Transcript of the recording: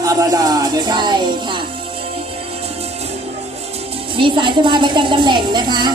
อาราดานะครับ ใช่ค่ะ มีสายสะพายประจำตำแหน่งนะคะ